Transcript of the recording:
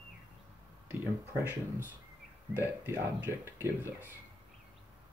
The impressions that the object gives us.